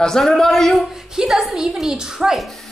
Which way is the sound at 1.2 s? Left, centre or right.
Centre.